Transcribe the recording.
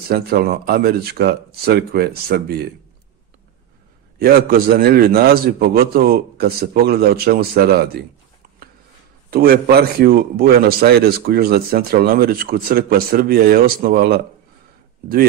Centralnoamerička crkve Srbije. Jako zanimljiv naziv, pogotovo kad se pogleda o čemu se radi. Tu eparhiju Buenos Airesku, Južno Centralnoameričku, Crkva Srbije je osnovala.